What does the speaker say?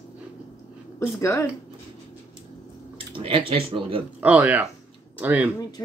It's good. It tastes really good. Oh, yeah. I mean,